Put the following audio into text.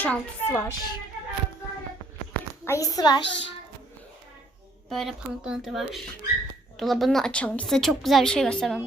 Çantası var. Ayısı var. Böyle pamukları var. Dolabını açalım. Size çok güzel bir şey göstermem.